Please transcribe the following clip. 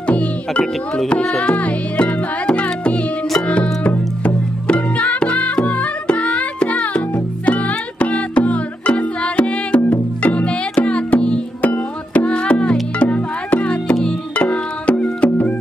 প্ৰাকৃতিক লৈ গৈছোঁ।